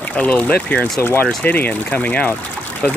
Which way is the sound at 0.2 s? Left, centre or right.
Left.